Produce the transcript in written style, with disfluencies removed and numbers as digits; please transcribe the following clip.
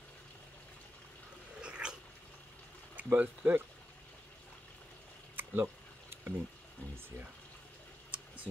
But it's thick. Look, I mean, let me see.